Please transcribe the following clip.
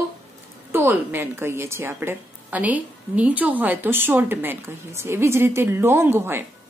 Toll main કહીએ છીએ આપણે અને નીચો હોય તો શોર્ટ મેન કહીએ છીએ. એવી જ રીતે લોંગ હોય.